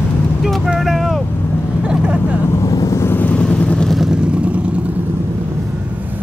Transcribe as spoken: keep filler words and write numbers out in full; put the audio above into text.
Do a burnout!